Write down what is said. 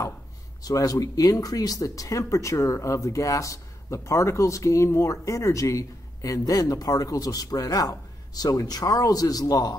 So as we increase the temperature of the gas, the particles gain more energy, and then the particles will spread out. So in Charles's law,